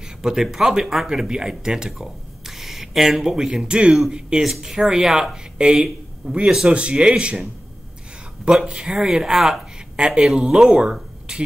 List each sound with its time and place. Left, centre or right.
0.0 s speech: centre
4.4 s speech: centre
8.6 s speech: centre